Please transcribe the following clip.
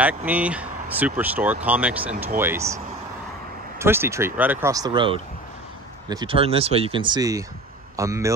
Acme Superstore Comics and Toys. Twistee Treat right across the road. And if you turn this way, you can see a